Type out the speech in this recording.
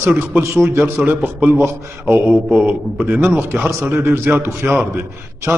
سړي خپل سوچ دی، هر سړی په خپل وخت او په دې نن وخت کې هر سړی ډیر زیات هوښیار دی. چا.